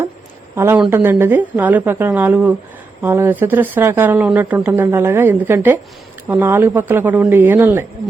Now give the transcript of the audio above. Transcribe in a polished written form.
అలా ఉంటుందండి. అది నాలుగు పక్కల నాలుగు చతురస్రాకారంలో ఉన్నట్టు ఉంటుందండి అలాగా. ఎందుకంటే ఆ నాలుగు పక్కల కూడా ఉండే ఈనల్ని.